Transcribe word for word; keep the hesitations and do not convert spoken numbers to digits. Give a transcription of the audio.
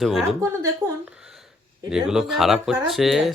বলুন। কোনো দেখুন, যেগুলো খারাপ হচ্ছে।